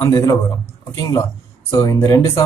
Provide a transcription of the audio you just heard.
அந்த இதில் வரும். ஓகேங்களா? ஸோ இந்த ரெண்டு